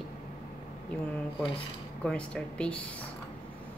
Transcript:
Yung cornstarch paste.